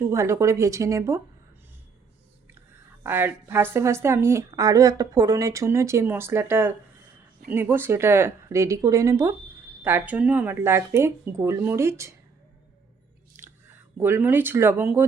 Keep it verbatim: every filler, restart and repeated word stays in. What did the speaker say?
ভালো করে ভেজে নেব। আর ভাজতে ভাজতে আমি আরও একটা ফোড়নের জন্য যে মশলাটা নেব সেটা রেডি করে নেব। তার জন্য আমার লাগবে গোলমরিচ, গোলমরিচ, লবঙ্গ।